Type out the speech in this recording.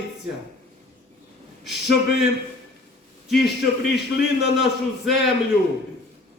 Щоби ті, що прийшли на нашу землю,